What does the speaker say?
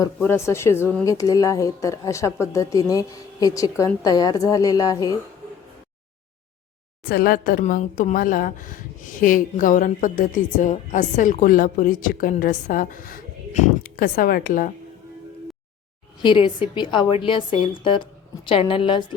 भरपूर असं शिजवून घेतलेलं आहे. तर अशा पद्धतीने हे चिकन तयार झालेलं आहे. चला तर मग तुम्हाला हे गावरान पद्धतीचं अस्सल कोल्हापुरी चिकन रस्सा कसा वाटला? ही रेसिपी आवडली असेल तर चॅनलला.